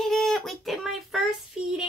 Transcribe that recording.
Did it! We did my first feeding.